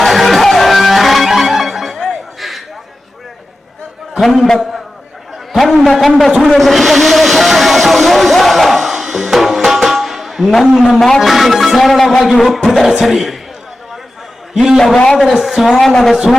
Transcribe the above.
ಕಂಡ ಕಂಡ ಕಂಡ ಸೂರ್ಯ ನನ್ನ ಮಾತಿಗೆ ಸರಳವಾಗಿ ಒಪ್ಪಿದರೆ ಸರಿ, ಇಲ್ಲವಾದರೆ ಸಾಲದ.